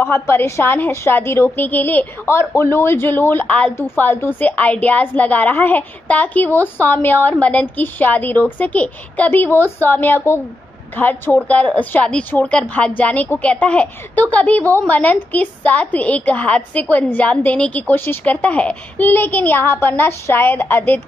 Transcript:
बहुत परेशान है शादी रोकने के लिए और उलूल जुलूल आलतू फालतू से आइडियाज लगा रहा है ताकि वो सौम्या और मनंत की शादी रोक सके। कभी वो सौम्या को घर छोड़कर, शादी छोड़कर भाग जाने को कहता है, तो कभी वो मनंत के साथ एक हादसे को अंजाम देने की कोशिश करता है। लेकिन यहाँ पर ना शायद आदित्य।